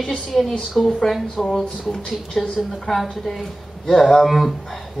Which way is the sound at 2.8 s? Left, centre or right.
Centre.